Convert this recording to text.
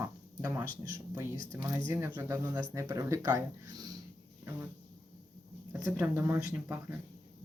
Домашнє, щоб поїсти. Магазини вже давно нас не привлікає. От. А це прям домашнім пахне.